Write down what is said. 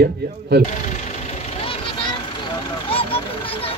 Hello.